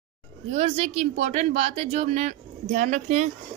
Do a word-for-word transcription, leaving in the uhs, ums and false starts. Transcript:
Viewers, एक important बात है जो हमने ध्यान रखनी है।